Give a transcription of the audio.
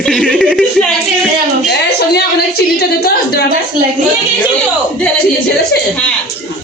এই সোনিয়া, ওখানে চিনিটা দে তো। নিয়ে গেছি তো। ঢেলেছে? হ্যাঁ।